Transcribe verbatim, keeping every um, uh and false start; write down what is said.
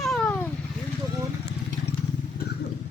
Yung doon.